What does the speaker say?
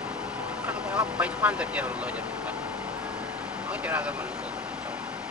Хаппайт хандар диэн орлоо дьарбыта. Аң маннык.